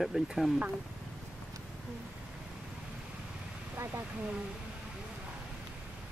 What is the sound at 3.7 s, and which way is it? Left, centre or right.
Speech, right.